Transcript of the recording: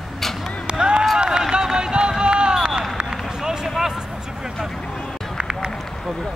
Dawaj, dawaj, dawaj! 8 asyst potrzebuję, Dawid.